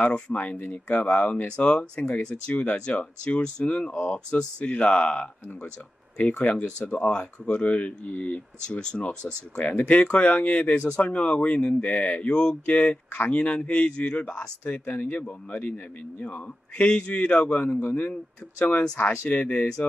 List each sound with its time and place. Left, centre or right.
0.0 s speech: left
8.6 s speech: centre
17.7 s speech: left
18.1 s speech: left